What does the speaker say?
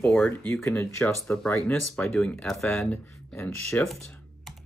Board, you can adjust the brightness by doing FN and Shift.